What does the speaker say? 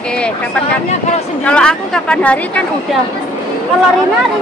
Oke, kapan kalau aku kapan hari kan udah. Kalau Rina.